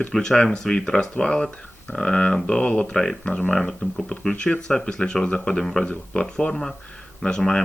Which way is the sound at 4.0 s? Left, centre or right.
Centre.